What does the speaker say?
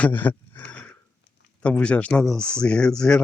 Та буся ж треба згинати.